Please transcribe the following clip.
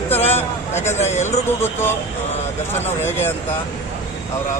ಥರ ಯಾಕಂದರೆ ಎಲ್ರಿಗೂ ಗೊತ್ತು ದರ್ಶನ್ ಅವ್ರು ಹೇಗೆ ಅಂತ ಅವರ.